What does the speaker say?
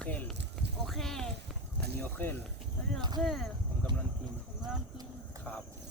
โอเค อันนี้โอเค โอเค ผมกำลังกิน ผมกำลังกิน ครับ